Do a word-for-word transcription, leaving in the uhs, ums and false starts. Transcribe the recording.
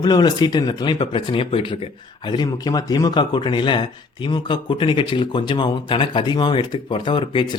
இவ்வளோ இவ்வளோ சீட்டுன்றதுலாம் இப்போ பிரச்சனையாக போயிட்டு இருக்கு. அதுலேயும் முக்கியமாக திமுக கூட்டணியில் திமுக கூட்டணி கட்சிகளுக்கு கொஞ்சமாகவும் தனக்கு அதிகமாகவும் எடுத்துக்க போகிறதா ஒரு பேச்சு.